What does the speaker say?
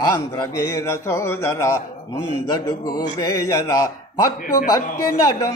ఆంధ్ర వీర సోదర ముందడుగు వేయరా పట్టుబట్టిన.